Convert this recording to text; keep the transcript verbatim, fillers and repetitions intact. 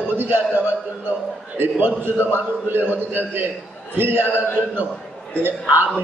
অধিকার দেওয়ার জন্য, এই বঞ্চিত মানুষগুলির অধিকারকে ফিরিয়ে আনার জন্য তিনি। আমি।